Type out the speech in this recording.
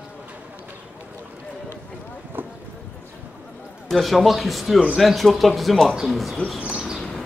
Yaşamak istiyoruz. En çok da bizim hakkımızdır.